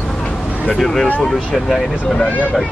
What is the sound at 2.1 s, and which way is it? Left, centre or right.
Speech, left.